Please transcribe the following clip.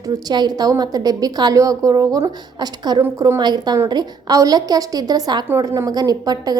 ರುಚಿಯಾಗಿರ್ತಾವೆ. ಮತ್ತು ಡಬ್ಬಿ ಖಾಲಿ ಆಗೋವರೆಗೂ ಅಷ್ಟು ಕರುಮ್ ಕುರುಮ್ ಆಗಿರ್ತಾವೆ ನೋಡ್ರಿ. ಅವಲಕ್ಕಿ ಅಷ್ಟು ಇದ್ರೆ ಸಾಕು ನೋಡ್ರಿ ನಮಗೆ ನಿಪ್ಪಟ್ಟು.